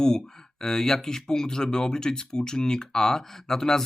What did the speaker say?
W jakiś punkt, żeby obliczyć współczynnik A, natomiast